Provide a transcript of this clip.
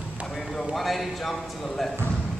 And we're going to do a 180 jump to the left.